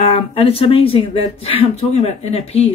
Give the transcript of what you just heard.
And it's amazing that I'm talking about inner peace.